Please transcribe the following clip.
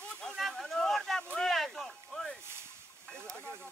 तू ना छोड़ दे मुड़ी है तो।